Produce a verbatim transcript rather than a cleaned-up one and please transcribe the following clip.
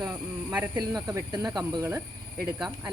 മരത്തിൽ നിന്നൊക്കെ വെട്ടുന്ന കമ്പുകൾ എടുക്കാം.